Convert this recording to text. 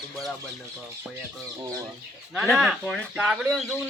બરાબર ન કહો પૈયા તો. ઓવે. ના ના, કાગડીઓ જોવું.